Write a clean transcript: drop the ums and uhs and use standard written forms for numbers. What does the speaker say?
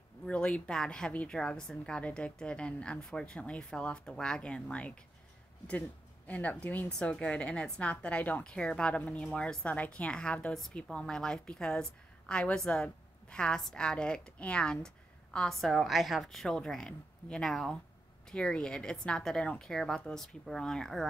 really bad heavy drugs and got addicted and unfortunately fell off the wagon, like didn't end up doing so good. And it's not that I don't care about them anymore. It's that I can't have those people in my life because I was a past addict, and also I have children, you know, period. It's not that I don't care about those people or